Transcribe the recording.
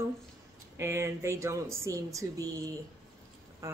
And they don't seem to be